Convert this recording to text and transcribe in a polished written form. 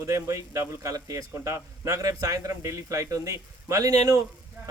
ఉదయం పోయి డబ్బులు కలెక్ట్ చేసుకుంటా. నాకు రేపు సాయంత్రం ఢిల్లీ ఫ్లైట్ ఉంది. మళ్ళీ నేను